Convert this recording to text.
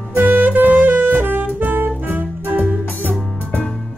(no speech)